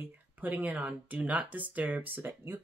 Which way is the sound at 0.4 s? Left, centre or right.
Right.